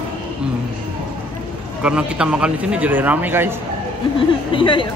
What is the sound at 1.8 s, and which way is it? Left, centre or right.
Speech, centre.